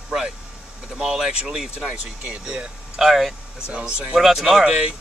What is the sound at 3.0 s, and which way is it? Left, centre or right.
Speech, centre.